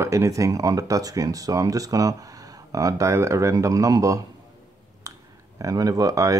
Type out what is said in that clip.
Anything on the touchscreen. So I'm just gonna dial a random number, and whenever I